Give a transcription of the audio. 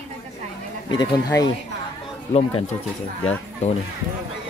ມີແຕ່ຄົນໄທລົມກັນເຈີໆ ດຽວໂຕນີ້.